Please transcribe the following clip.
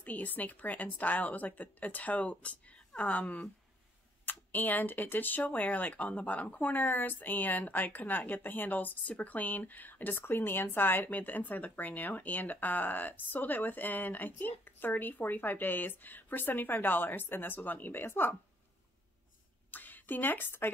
The snake print and style. It was like a tote, and it did show wear like on the bottom corners, and I could not get the handles super clean. I just cleaned the inside, made the inside look brand new, and sold it within, I think, 30, 45 days for $75, and this was on eBay as well. The next, I